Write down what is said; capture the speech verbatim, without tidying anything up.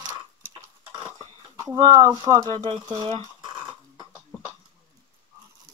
Wow, pogledajte je.